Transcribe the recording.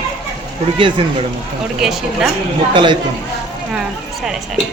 ఉడికేసింది madam మొత్తం. ఉడికేసిందా? ముక్కలు అవుతుంది. సరే సరే.